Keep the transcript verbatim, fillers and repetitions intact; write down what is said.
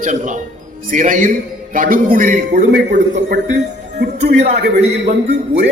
சென்றார். சிறையில் கடுங்குளிரில் கொடுமைப்படுத்தப்பட்டு குற்றுயிராக வெளியில் வந்து ஒரே.